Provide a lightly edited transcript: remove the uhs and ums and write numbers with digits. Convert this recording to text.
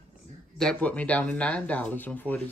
That brought me down to $9.40.